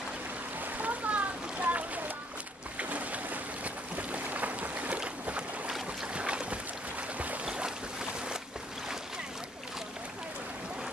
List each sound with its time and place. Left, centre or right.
0.6 s a sound: right
2.8 s boat: right
6.1 s boat: right
7.4 s boat: centre